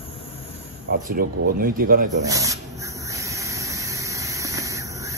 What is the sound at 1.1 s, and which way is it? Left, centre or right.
Speech, right.